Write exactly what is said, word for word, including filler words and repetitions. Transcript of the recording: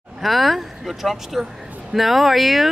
Huh? You a Trumpster? No, are you?